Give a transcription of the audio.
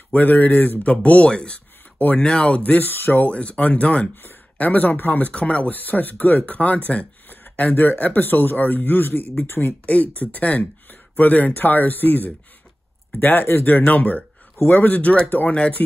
Whether it is The Boys or now this show is Undone. Amazon Prime is coming out with such good content, and their episodes are usually between 8 to 10 for their entire season. That is their number. Whoever's the director on that